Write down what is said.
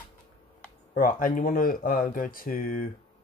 Alright, and you want to go to